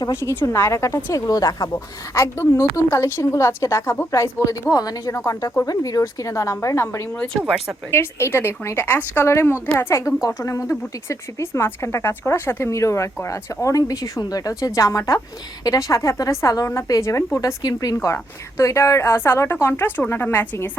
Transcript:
পাশাপাশি কিছু নায়রা কাট আছে, এগুলোও দেখাবো। একদম নতুন কালেকশনগুলো আজকে দেখাবো, প্রাইস বলে দিব। অনলাইনের জন্য কন্ট্যাক্ট করবেন ভিডিওর স্ক্রিনে দেওয়া নাম্বার ইম রয়েছে, হোয়াটসঅ্যাপ রয়েছে। এইটা দেখুন, এটা অ্যাশ কালারের মধ্যে আছে, একদম কটনের মধ্যে বুটিক্সের থ্রি পিস, মাঝখানটা কাজ করা, সাথে মিরর ওয়ার্ক করা আছে, অনেক বেশি সুন্দর। এটা হচ্ছে জামাটা, এটার সাথে আপনারা সালোয়ার পেয়ে যাবেন, পুরোটা স্ক্রিন প্রিন্ট করা। তো এটার সালোয়ারটা কন্ট্রাস্ট, ওড়নাটা ম্যাচিং এ।